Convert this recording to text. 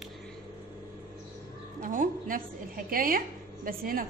اهو نفس الحكاية، بس هنا.